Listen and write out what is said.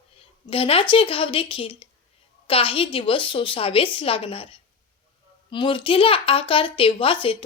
घनाचे घाव देखील काही दिवस सोसावेच लागणार. मूर्तीला आकार तेव्हाच येतो.